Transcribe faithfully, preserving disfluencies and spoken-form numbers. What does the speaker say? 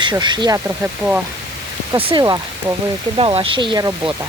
Що ж, я трохи покосила, повикидала, ще є робота.